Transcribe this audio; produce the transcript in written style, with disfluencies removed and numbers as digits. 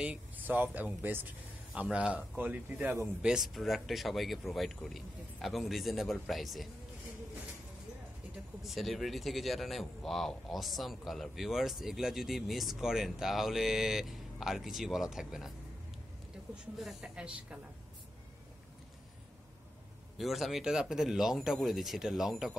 Soft এবং best আমরা কোয়ালিটিটা এবং বেস্ট প্রোডাক্টে সবাইকে প্রোভাইড করি এবং রিজনেবল প্রাইসে। এটা খুব সেলিব্রিটি থেকে যারা নেয়, wow, awesome colour. Viewers, এগুলা যদি মিস করেন তাহলে আর কিছুই বলা থাকবে না। এটা খুব সুন্দর একটা ash colour. Viewers, আমি এটা আপনাদের লংটা বলে দিচ্ছি, এটা লংটা।